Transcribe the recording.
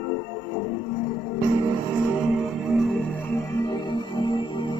(no speech)